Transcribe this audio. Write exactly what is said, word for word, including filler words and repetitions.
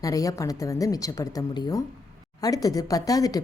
நிறையா பணத்தை வந்து மிச்சப்படுத்த முடியும். அடுத்தது பத்தாவது டிப்.